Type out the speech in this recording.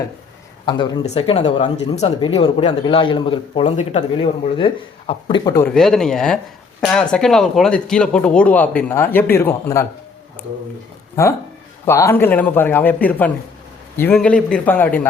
அந்த ஒரு 2 செகண்ட், அந்த ஒரு 5 நிமிஷம் அந்த வெளியே வரக்கூடிய அந்த விலா எலும்புகள் பொளந்துக்கிட்டு அது வெளியே வரும்பொழுது அப்படிப்பட்ட ஒரு வேதனையை பேர் செகண்டில் ஒரு குழந்தை கீழே போட்டு ஓடுவா அப்படின்னா எப்படி இருக்கும் அந்த நாள்? ஆ, இப்போ ஆண்கள் நிலைமை பாருங்க, அவன் எப்படி இருப்பான்னு, இவங்களே இப்படி இருப்பாங்க அப்படின்னா.